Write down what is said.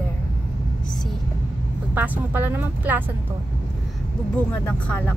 There. See? Pagpasok mo pala naman Plaza to, bubungad ang kala.